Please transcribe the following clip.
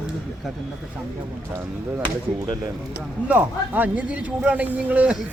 ചന്ത നല്ല ചൂടല്ലേ? ഇന്നോ? ആ, ഇനി ഇതിന് ചൂടാണെങ്കിൽ നിങ്ങൾ.